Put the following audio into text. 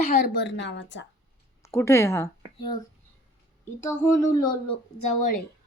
Harbour नावाचा. कुठे आहे हा? इथं होनोलुलु जवळ आहे.